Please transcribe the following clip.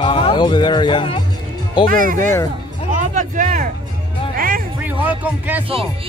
Over there, yeah. Over there. Over there. Frijol con queso.